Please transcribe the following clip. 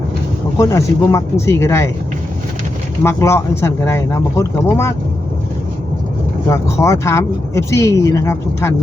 บางคนอาจสิบ่มักจั่งซี้ก็ได้ มักเลาะจั่งซั้นก็ได้นะ บางคนก็บ่มัก ก็ขอถามเอฟซีนะครับ ทุกท่าน